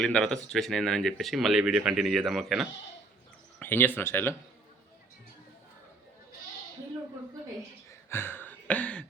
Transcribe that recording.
వెళ్ళిన తర్వాత సిచ్యువేషన్ ఏందని చెప్పేసి మళ్ళీ వీడియో కంటిన్యూ చేద్దాం, ఓకేనా? ఏం చేస్తున్నావు శైలు?